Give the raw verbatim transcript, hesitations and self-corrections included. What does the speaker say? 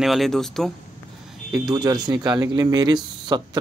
वाले दोस्तों एक दो जर्सी निकालने के लिए मेरे सत्रह।